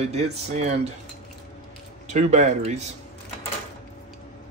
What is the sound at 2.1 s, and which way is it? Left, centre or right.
Speech, right.